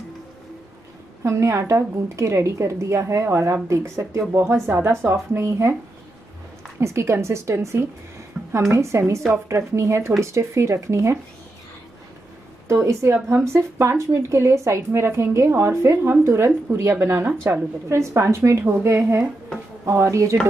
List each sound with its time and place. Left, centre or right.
1.2 s a woman's voice: right
6.8 s a woman's voice: right
8.3 s a sound: centre
8.7 s a woman's voice: right
12.6 s a woman's voice: right
17.8 s a woman's voice: right